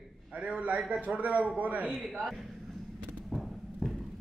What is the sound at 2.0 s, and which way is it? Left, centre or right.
Speech, centre.